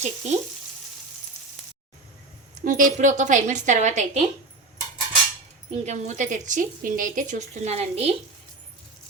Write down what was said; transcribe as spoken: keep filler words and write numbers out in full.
చట్నీ. ఇంకా ఇప్పుడు ఒక ఫైవ్ మినిట్స్ తర్వాత అయితే ఇంకా మూత తెరిచి పిండి అయితే చూస్తున్నానండి.